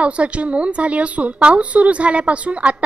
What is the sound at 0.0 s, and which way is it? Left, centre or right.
Speech, right.